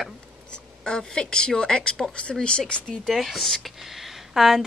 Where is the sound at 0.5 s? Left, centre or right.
Centre.